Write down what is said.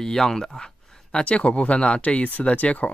一样的啊。那接口部分呢，这一次的接口。